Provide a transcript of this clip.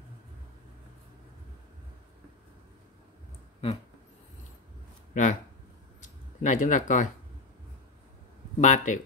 Rồi, thế này chúng ta coi 3 triệu.